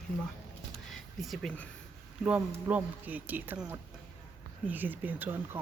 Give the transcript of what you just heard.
เห็นบ่ นี่จะเป็น รวมเกจิทั้งหมด นี่คือจะเป็นส่วนของ